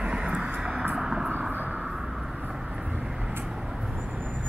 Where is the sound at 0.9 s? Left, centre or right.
Centre.